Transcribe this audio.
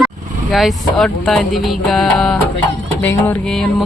Guys, ಹೊರಡ್ತಾ ಇದ್ದೀವಿ ಈಗ ಬೆಂಗಳೂರಿಗೆ. ಇವನು.